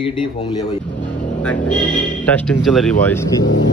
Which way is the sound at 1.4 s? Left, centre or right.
Centre.